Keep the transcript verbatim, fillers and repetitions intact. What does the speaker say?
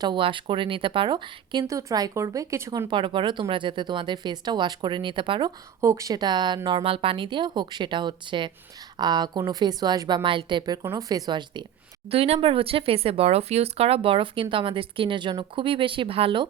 Wash করে নিতে পারো, কিন্তু ট্রাই করবে কিছুক্ষণ পরে পরে তোমরা যাতে তোমাদের ফেসটা ওয়াশ করে নিতে পারো, হোক সেটা নর্মাল পানি দিয়ে, হোক সেটা হচ্ছে কোনো ফেস ওয়াশ বা মাইল্ড টাইপের কোনো ফেস ওয়াশ দিয়ে। দুই নম্বর হচ্ছে ফেসে বরফ ইউজ করা। বরফ কিন্তু আমাদের স্কিনের জন্য খুবই বেশি ভালো।